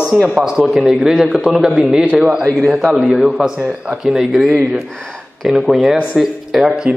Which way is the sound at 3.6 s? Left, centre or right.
Right.